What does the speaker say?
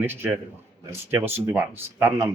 Нижче суттєво собівартості. Там нам.